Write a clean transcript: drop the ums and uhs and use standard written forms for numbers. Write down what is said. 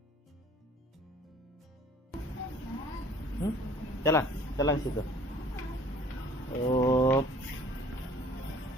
Jalan, jalan situ. Oh.